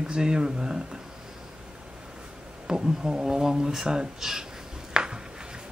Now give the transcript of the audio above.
Ear of it. Buttonhole along this edge.